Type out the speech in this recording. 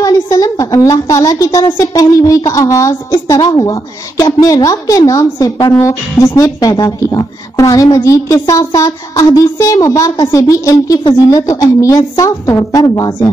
वसल्लम पर अल्लाह ताला की तरफ से पहली वही का आगाज इस तरह हुआ कि अपने रब के नाम से पढ़ो जिसने पैदा किया। कुरान मजीद के साथ साथ अहदीस मुबारक से भी इल्म की फजीलत और अहमियत साफ तौर पर वाज़ेह।